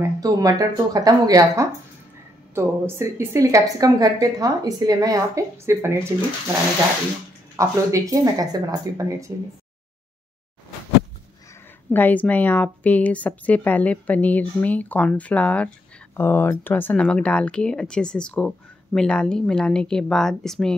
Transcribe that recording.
तो मटर तो ख़त्म हो गया था, तो सिर्फ इसीलिए कैप्सिकम घर पे था, इसीलिए मैं यहाँ पे सिर्फ पनीर चिल्ली बनाने जा रही हूँ। आप लोग देखिए मैं कैसे बनाती हूँ पनीर चिल्ली। गाइस मैं यहाँ पे सबसे पहले पनीर में कॉर्नफ्लावर और थोड़ा सा नमक डाल के अच्छे से इसको मिला ली। मिलाने के बाद इसमें